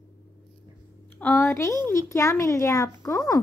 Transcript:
अरे ये क्या मिल गया आपको?